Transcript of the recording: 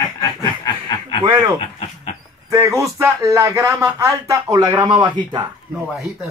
Bueno, ¿te gusta la grama alta o la grama bajita? No, bajita.